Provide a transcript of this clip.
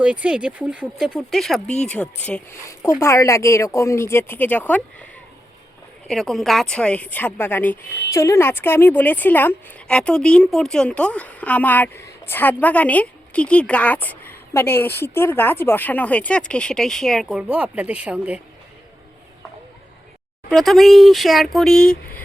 হয়েছে, এই যে ফুল ফুটতে ফুটতে সব বীজ হচ্ছে। খুব ভালো লাগে এরকম নিজের থেকে যখন এরকম গাছ হয় ছাদ বাগানে। চলুন, আজকে আমি বলেছিলাম এতদিন পর্যন্ত আমার ছাদ বাগানে কি কি গাছ, মানে শীতের গাছ বসানো হয়েছে, আজকে সেটাই শেয়ার করব আপনাদের সঙ্গে। প্রথমেই শেয়ার করি।